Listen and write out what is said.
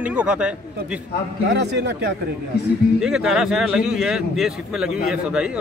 को खाता है। तो धारा सेना क्या करेगी? देखिए, धारा सेना लगी हुई है, देश हित में लगी हुई है सदा ही।